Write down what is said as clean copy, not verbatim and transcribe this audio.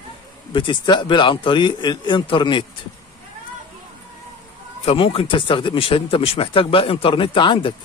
بتستقبل عن طريق الإنترنت، فممكن تستخدم، مش انت مش محتاج بقى انترنت عندك.